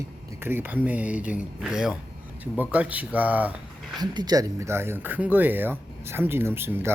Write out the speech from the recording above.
그렇게 판매 예정인데요. 지금 먹갈치가 한 띠짜리입니다. 이건 큰 거예요. 3지 넘습니다.